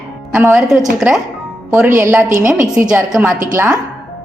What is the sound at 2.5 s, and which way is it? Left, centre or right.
Speech, centre.